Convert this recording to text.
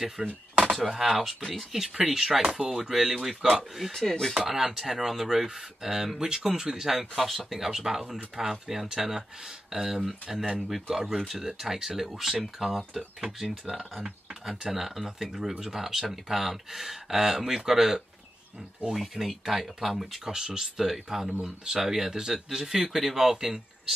Different to a house, but it's pretty straightforward really. We've got an antenna on the roof, which comes with its own cost. I think that was about £100 for the antenna, and then we've got a router that takes a little SIM card that plugs into that antenna, and I think the router was about £70. And we've got a all-you-can-eat data plan which costs us £30 a month. So yeah, there's a few quid involved in